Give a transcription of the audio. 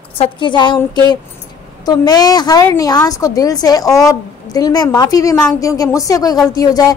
सदक़े जाएँ उनके। तो मैं हर नियाज़ को दिल से और दिल में माफ़ी भी मांगती हूँ कि मुझसे कोई गलती हो जाए।